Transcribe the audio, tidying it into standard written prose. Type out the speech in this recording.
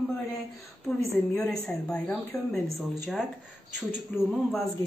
Böyle bu bizim yöresel bayram kömbemiz olacak. Çocukluğumun vazgeçilmezi.